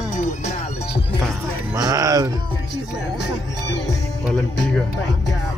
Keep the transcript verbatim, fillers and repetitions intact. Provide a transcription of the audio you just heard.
Ta madre. Vale, piga.